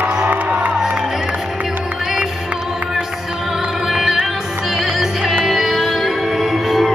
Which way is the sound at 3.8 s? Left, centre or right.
Centre.